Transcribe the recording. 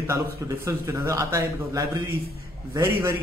ताल्लुक से जो डिफरेंस जो नज़र आता है, because library is very very।